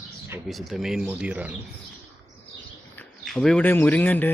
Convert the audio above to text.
ഓഫീസിലത്തെ main മുദീറാണ്. അപ്പോൾ ഇവിടെ മുരിങ്ങന്റെ